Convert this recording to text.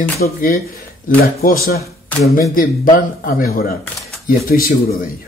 Que las cosas realmente van a mejorar y estoy seguro de ello.